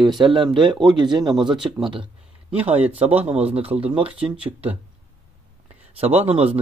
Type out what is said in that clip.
Ve sellem de o gece namaza çıkmadı. Nihayet sabah namazını kıldırmak için çıktı. Sabah namazını